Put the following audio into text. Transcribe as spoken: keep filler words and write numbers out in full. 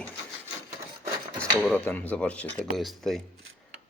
I z powrotem, zobaczcie, tego jest tutaj.